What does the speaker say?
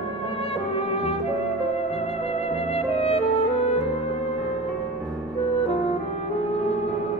(no speech)